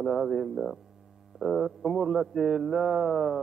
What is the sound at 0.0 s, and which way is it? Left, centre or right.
A man's voice, centre.